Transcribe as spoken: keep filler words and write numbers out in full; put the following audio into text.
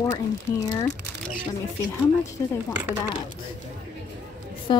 In here. Let me see, how much do they want for that? So